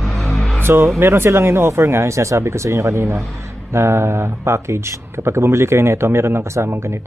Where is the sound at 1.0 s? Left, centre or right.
Right.